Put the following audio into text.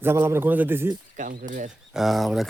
জামাল, আমরা কোনে যেতেছি? কাম করবে। আমরা।